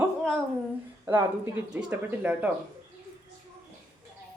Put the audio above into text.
അത് ആദൂട്ടിക്ക് ഇഷ്ടപ്പെട്ടില്ല കേട്ടോ.